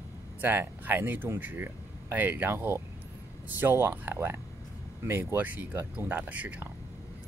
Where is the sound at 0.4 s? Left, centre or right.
Right.